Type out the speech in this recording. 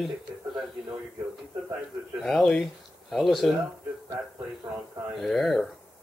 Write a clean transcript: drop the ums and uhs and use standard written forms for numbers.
Sometimes you know you're guilty. Sometimes it's just Allie, Allison. Just bad place, wrong time. There.